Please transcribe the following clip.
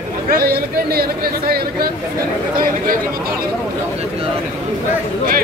వెనకండి, వెనకండి.